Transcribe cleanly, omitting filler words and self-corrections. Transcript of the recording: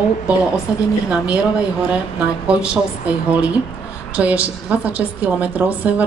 Bolo osadených na Mierovej hore na Kojšovskej holi, čo je 26 km.